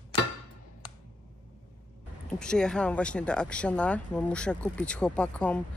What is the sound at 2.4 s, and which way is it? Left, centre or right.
Speech, centre.